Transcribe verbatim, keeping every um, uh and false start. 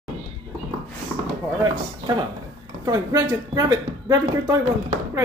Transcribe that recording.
All right, come on. Come on, grab it, grab it, grab it your toy one. Grab.